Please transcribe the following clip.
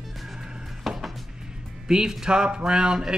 Beef top round.